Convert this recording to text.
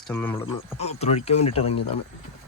നമ്മളൊന്ന് മൂത്രമൊഴിക്കാൻ വേണ്ടിയിട്ട് ഇറങ്ങിയതാണ്.